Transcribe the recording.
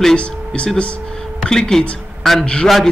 Place. You see this? Click it and drag it.